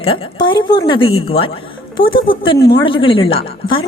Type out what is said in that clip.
പരിപൂർണതയേകുവാൻ പുതുപുത്തൻ മോഡലുകളിലുള്ള.